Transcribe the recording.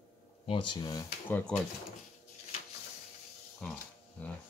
握起来怪怪的，啊。